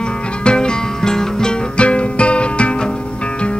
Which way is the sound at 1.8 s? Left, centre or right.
Left.